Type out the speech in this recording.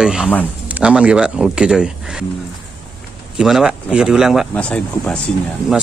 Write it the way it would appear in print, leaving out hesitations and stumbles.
Aman. Aman ya, Pak? Oke coy. Gimana, Pak? Bisa diulang, Pak? Masa inkubasinya.